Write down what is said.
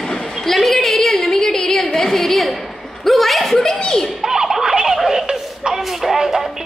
Let me get Ariel. Let me get Ariel. Where's Ariel? Bro, why are you shooting me? I didn't mean to.